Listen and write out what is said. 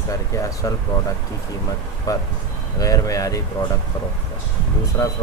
करके असल प्रोडक्ट की कीमत पर गैर मयारी प्रोडक्ट फ़रोख्त करना। दूसरा।